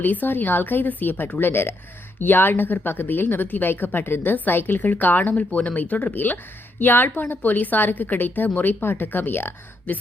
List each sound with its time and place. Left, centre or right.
0.0 s a woman's voice: left